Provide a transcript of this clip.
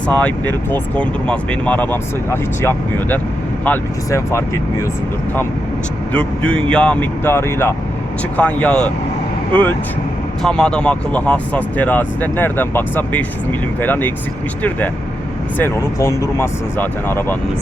Sahipleri toz kondurmaz, benim arabam hiç yakmıyor der. Halbuki sen fark etmiyorsundur. Tam döktüğün yağ miktarıyla çıkan yağı ölç. Tam adam akıllı hassas terazide nereden baksan 500 milim falan eksiltmiştir de sen onu kondurmazsın zaten arabanın.